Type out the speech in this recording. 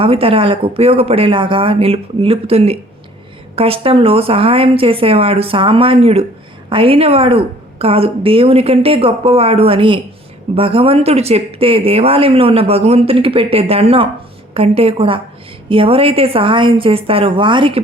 భావితరాలకు ఉపయోగపడేలాగా నిలుపుతుంది. కష్టంలో సహాయం చేసేవాడు సామాన్యుడు అయినవాడు కాదు, దేవుని కంటే గొప్పవాడు అని భగవంతుడు చెప్తే దేవాలయంలో ఉన్న భగవంతునికి పెట్టే దండం కంటే కూడా ఎవరైతే సహాయం చేస్తారో వారికి.